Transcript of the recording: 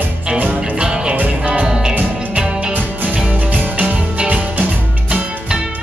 So I can find my way home.